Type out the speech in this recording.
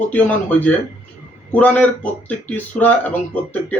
প্রতীয়মান হয় যে কোরআনের প্রত্যেকটি সূরা এবং প্রত্যেকটি